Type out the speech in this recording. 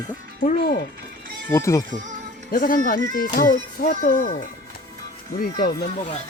몰라. 어떻게 샀어? 내가 산 거 아니지. 사왔어. 우리 저 멤버가.